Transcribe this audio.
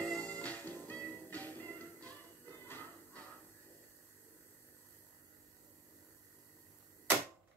(no speech)